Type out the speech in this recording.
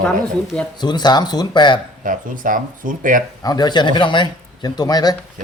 3 08 03 08 ครับ 03 08 เอาเดี๋ยวเขียนให้พี่น้องไหมเขียนตัวไม้เลย